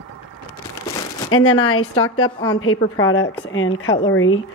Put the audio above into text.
And then I stocked up on paper products and cutlery.